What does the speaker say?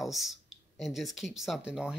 house and just keep something on